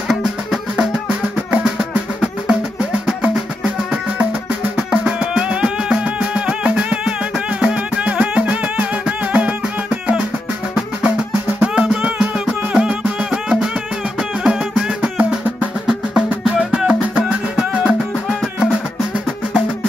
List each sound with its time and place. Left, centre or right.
0.1 s music: centre